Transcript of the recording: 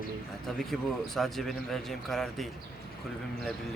Yani tabii ki bu sadece benim vereceğim karar değil. Kulübümle birlikte.